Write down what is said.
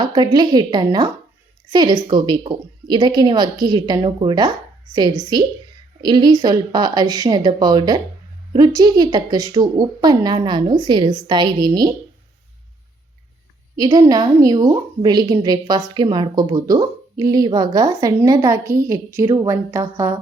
ಕಡಲೆ ಹಿಟ್ಟನ್ನು ಸೇರಿಸ್ಕೋಬೇಕು. ಇದಕ್ಕೆ ನೀವು ಅಕ್ಕಿ ಹಿಟ್ಟನ್ನು ಕೂಡ ಸೇರಿಸಿ. ಇಲ್ಲಿ ಸ್ವಲ್ಪ ಅರಿಶಿಣದ ಪೌಡರ್, ರುಚಿಗೆ ತಕ್ಕಷ್ಟು ಉಪ್ಪನ್ನು ನಾನು ಸೇರಿಸ್ತಾ ಇದ್ದೀನಿ. ಇದನ್ನು ನೀವು ಬೆಳಗಿನ ಬ್ರೇಕ್ಫಾಸ್ಟ್ಗೆ ಮಾಡ್ಕೋಬೋದು. ಇಲ್ಲಿ ಇವಾಗ ಸಣ್ಣದಾಗಿ ಹೆಚ್ಚಿರುವಂತಹ.